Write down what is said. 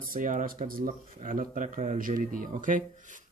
السيارات كتزلق على الطريق الجليديه، okay.